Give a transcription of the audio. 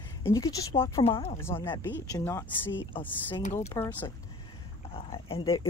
And you could just walk for miles on that beach and not see a single person. And it